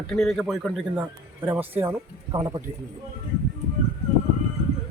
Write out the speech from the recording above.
പട്ടിണിയിലേക്ക് പോയിക്കൊണ്ടിരിക്കുന്ന ഒരവസ്ഥയാണ് കാണപ്പെട്ടിരിക്കുന്നത്.